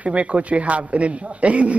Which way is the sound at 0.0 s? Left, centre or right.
Right.